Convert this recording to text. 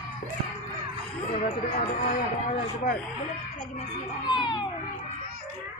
Baca doa, doa ya, doa ya, cepat. Belum lagi masih.